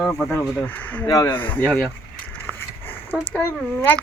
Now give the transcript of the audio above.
પધારો પધારો. બેહો, બેહો, બેહો. બેહો બેહો.